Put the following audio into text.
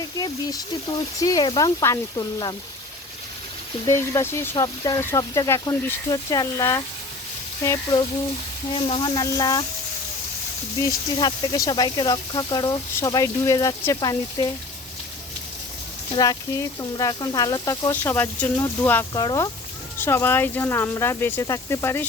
থেকে বৃষ্টি তুলছি এবং পানি তুললাম। দেশবাসী সব জায়গায় এখন বৃষ্টি হচ্ছে। আল্লাহ, হে প্রভু, হে মহান আল্লাহ, বৃষ্টির হাত থেকে সবাইকে রক্ষা করো। সবাই ডুবে যাচ্ছে পানিতে। রাখি, তোমরা এখন ভালো থাকো, সবার জন্য দোয়া করো, সবাই যেন আমরা বেঁচে থাকতে পারি।